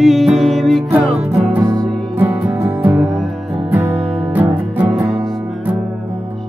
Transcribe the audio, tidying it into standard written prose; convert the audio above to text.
Become the sea. Smash.